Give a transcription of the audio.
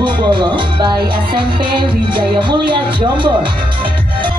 Bolo by SMP Wijaya Mulia Jombor.